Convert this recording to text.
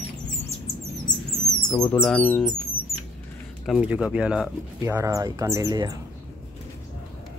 Kebetulan kami juga piara ikan lele ya.